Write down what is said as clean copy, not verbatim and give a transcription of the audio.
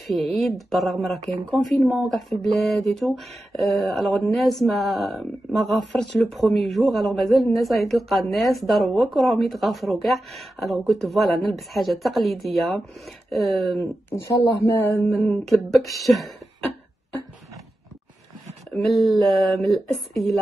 في عيد، بالرغم راه كاين confinement كاع في البلاد et tout. Alors الناس ما غافرتش le premier jour، alors مازال الناس راهي تلقى الناس دروك وراهم يتغافروا كاع. Alors قلت voilà نلبس حاجة تقليدية، ان شاء الله ما نتلبكش من الأسئلة.